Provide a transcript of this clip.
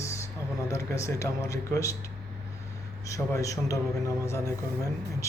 আপনাদের কাছে এটা আমার রিকোয়েস্ট, সবাই সুন্দরভাবে নামাজ আদায় করবেন।